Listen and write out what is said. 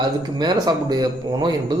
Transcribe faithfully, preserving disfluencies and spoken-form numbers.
அதுக்கு மேலே சாப்பிட போனோம் என்பது.